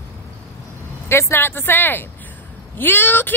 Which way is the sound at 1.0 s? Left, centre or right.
Left.